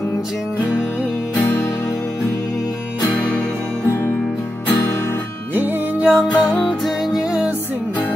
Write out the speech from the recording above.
Jing. Nyinyang nang te nyesing.